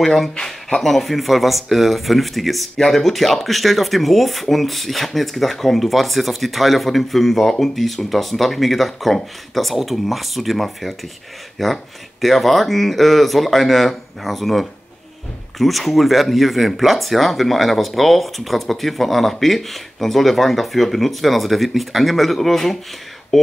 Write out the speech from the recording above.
Jahren hat man auf jeden Fall was Vernünftiges. Ja, der wurde hier abgestellt auf dem Hof und ich habe mir jetzt gedacht, komm, du wartest jetzt auf die Teile von dem Fünfer und dies und das. Und da habe ich mir gedacht, komm, das Auto machst du dir mal fertig. Ja, der Wagen soll so eine Knutschkugel werden hier für den Platz, ja, wenn mal einer was braucht zum Transportieren von A nach B, dann soll der Wagen dafür benutzt werden, also der wird nicht angemeldet oder so.